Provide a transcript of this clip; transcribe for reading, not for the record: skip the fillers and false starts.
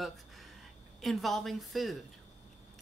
Involving food.